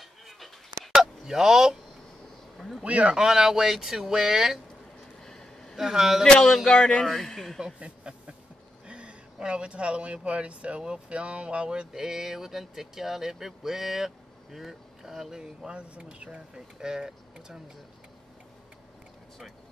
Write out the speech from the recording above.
Y'all, we are on our way to where? The Halloween The Olive Garden. Party. We're on our way to Halloween party, so we'll film while we're there. We're gonna take y'all everywhere. Here, golly, why is there so much traffic? At what time is it? It's like